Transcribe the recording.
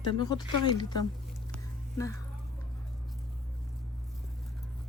আমি কত টাকাই দিতাম না।